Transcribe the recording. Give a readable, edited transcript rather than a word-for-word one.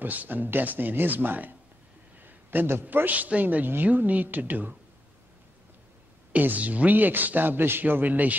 And destiny in his mind, then the first thing that you need to do is reestablish your relationship.